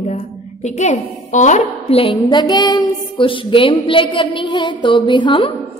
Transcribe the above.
ठीक है। और playing the games, कुछ गेम प्ले करनी है तो भी हम।